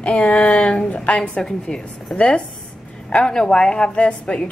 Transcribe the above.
And I'm so confused. This, I don't know why I have this, but you're